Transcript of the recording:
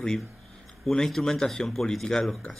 Una instrumentación política de los casos.